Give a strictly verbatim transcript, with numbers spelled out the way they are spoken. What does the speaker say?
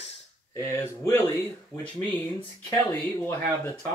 Is Willie, which means Kelly will have the top.